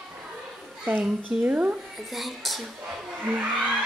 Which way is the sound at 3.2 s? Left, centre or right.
Right.